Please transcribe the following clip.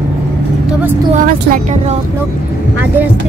तो बस 2 hours later रहो आप लोग आधे रास्ते।